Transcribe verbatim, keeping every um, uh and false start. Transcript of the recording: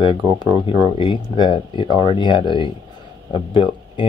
The GoPro Hero eight that it already had a, a built-in.